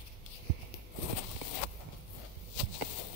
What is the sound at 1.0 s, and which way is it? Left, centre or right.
Walk, left.